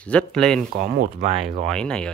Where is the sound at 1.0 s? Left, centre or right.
Right.